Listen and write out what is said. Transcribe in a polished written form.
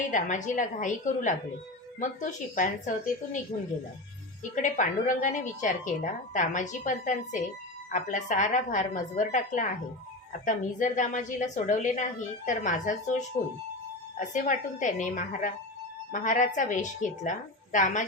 दामाजीला घाई करू लागले. मग तो शिपायांसह तेथून निघून गेला. इकडे पांडुरंगाने विचार केला, दामाजी पंतांचे आपला सारा भार मजवर टाकला आहे. आता मी जर दामाजीला सोडवले नाही तर माझाच दोष होईल, असे वाटून त्याने महाराचा वेश घेतला. दामाजी.